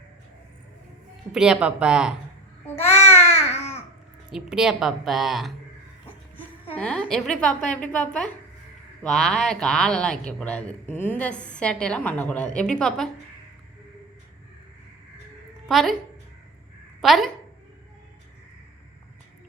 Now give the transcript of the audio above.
இப்படியா பாப்பா? இப்படியா பாப்பா? ஆ, எப்படி பாப்பா? எப்படி பாப்பா? வா, காலெல்லாம் வைக்கக்கூடாது, இந்த சேட்டையெல்லாம் பண்ணக்கூடாது. எப்படி பாப்பா? பாரு பாரு.